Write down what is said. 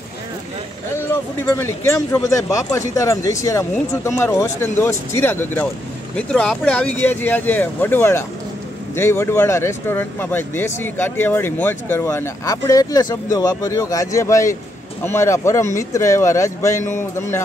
Hello ફૂડી family, કેમ છો બધા? બાપા સીતારામ, જય સિયારામ. હું છું તમારો હોસ્ટ એન્ડ દોસ્ત ચિરાગ અગ્રાવત. મિત્રો, આપણે આવી ગયા છીએ આજે વડવાળા, જય વડવાળા રેસ્ટોરન્ટમાં ભાઈ દેશી કાઠિયાવાડી મોજ કરવા. અને આપણે એટલે શબ્દો વાપર્યો કે આજે ભાઈ અમારા પરમ મિત્ર એવા રાજભાઈનું તમને.